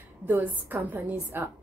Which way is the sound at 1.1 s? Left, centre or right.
Right.